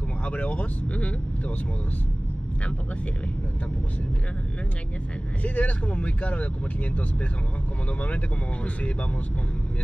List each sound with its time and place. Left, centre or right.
0.2 s speech: left
5.4 s speech: left